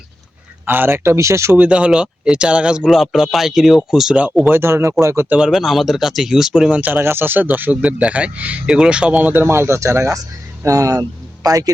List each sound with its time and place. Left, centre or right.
0.6 s speech: right
1.5 s speech: centre
4.1 s speech: centre; by 5.3 s right
5.4 s speech: centre; by 11.7 s right